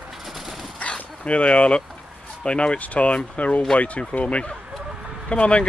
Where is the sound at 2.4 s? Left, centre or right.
Left.